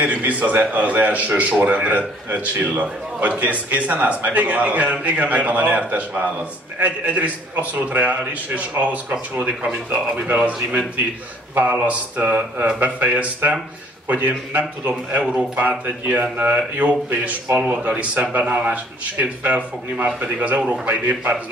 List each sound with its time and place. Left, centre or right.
0.0 s a man's voice: right
7.9 s a man's voice: right